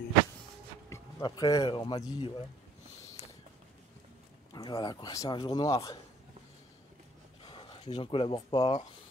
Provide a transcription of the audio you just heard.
Après, on m'a dit, voilà. Voilà quoi, c'est un jour noir. Les gens collaborent pas.